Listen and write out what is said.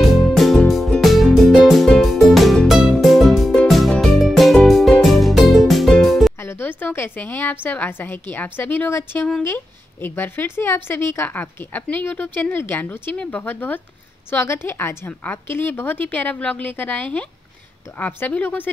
Hello दोस्तों, कैसे हैं आप सब? आशा है कि आप सभी लोग अच्छे होंगे। एक बार फिर से आप सभी का आपके अपने YouTube channel ज्ञान रुचि में बहुत बहुत स्वागत है। आज हम आपके लिए बहुत ही प्यारा व्लॉग लेकर आए हैं, तो आप सभी लोगों से।